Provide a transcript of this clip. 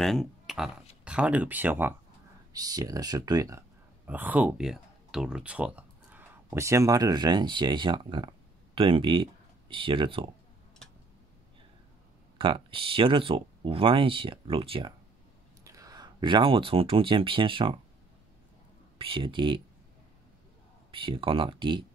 人啊，他这个撇画写的是对的，而后边都是错的。我先把这个人写一下，看顿笔斜着走，看斜着走，弯斜露尖，然后从中间偏上，撇低，撇高捺低。